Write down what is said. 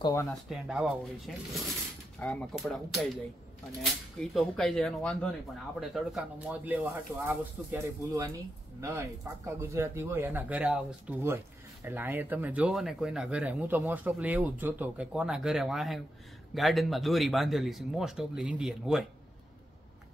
સુકવવાના stand આવા હોય છે. આમાં કપડાં સુકાઈ જાય અને એ તો સુકાઈ જાય એનો વાંધો નહીં, પણ આપણે તડકાનો મોજ લેવા હાટુ આ વસ્તુ ક્યારેય ભૂલવાની નહીં. પાક્કા ગુજરાતી હોય એના ઘરે આ વસ્તુ હોય. એટલે અહીંયા તમે જોવો ને કોઈના ઘરે, હું તો મોસ્ટ ઓફલી એવું જ જોતો કે કોના ઘરે વાહે ગાર્ડનમાં દોરી બાંધેલી છે, મોસ્ટ ઓફલી ઇન્ડિયન હોય.